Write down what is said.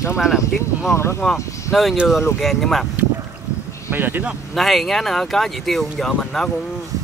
Nó mà làm chín cũng ngon, rất ngon. Nó như luộc gà nhưng mà bây giờ chín không? Nó hay ngá nó có vị tiêu vợ mình nó cũng.